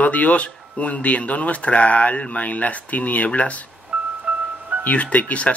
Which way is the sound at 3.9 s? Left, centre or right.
Right.